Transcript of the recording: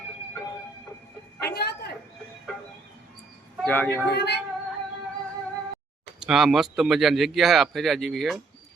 જ્યાં અહીંયા હે. હા, મસ્ત મજાની જગ્યા છે, આ ફર્યા જેવી છે.